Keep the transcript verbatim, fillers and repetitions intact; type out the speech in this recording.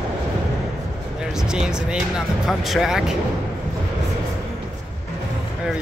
There's James and Aiden on the pump track. Whatever.